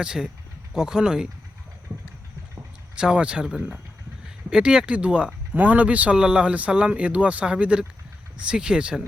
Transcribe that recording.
কাছে কখনোই চাওয়া ছাড়বেন না। এটি একটি দোয়া। মহানবী সাল্লাল্লাহু আলাইহি সাল্লাম এ দোয়া সাহাবীদের শিখিয়েছেন।